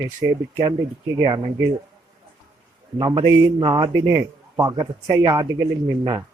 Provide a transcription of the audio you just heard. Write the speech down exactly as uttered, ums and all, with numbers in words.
നിക്ഷേപിക്കാണ്ടിരിക്കുകയാണെങ്കിൽ നമ്മുടെ ഈ നാടിനെ പകർച്ചവ്യാധികളിൽ നിന്ന്.